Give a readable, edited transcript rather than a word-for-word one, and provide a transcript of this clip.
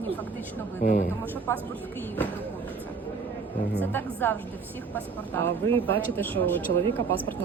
Фактично видали, тому що паспорт в Києві друкується. Це так завжди, в всіх паспортах. А ви бачите, що у чоловіка паспорт.